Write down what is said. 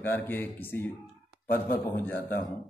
सरकार के किसी पद पर पहुंच जाता हूं।